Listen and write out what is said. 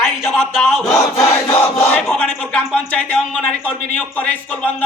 জবাব দাও। এই ভবানীপুর গ্রাম পঞ্চায়েতে অঙ্গনওয়াড়ি কর্মী নিয়োগ করে স্কুল বন্ধ।